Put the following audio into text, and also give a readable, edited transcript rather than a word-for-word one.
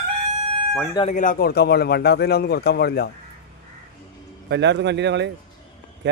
വണ്ടിയാണെങ്കിൽ ആ കൊടുക്കാൻ പാടില്ല, വണ്ടാത്തതിലൊന്നും കൊടുക്കാൻ പാടില്ല. അപ്പം എല്ലായിടത്തും കണ്ടില്ല ഞങ്ങൾ.